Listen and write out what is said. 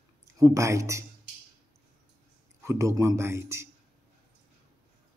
Who buy it? Who dogma buy it?